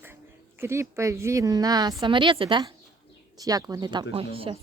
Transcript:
Кріпе він на саморези, да? Чи як вони там? Ой, щас.